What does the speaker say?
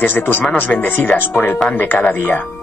Desde tus manos bendecidas por el pan de cada día.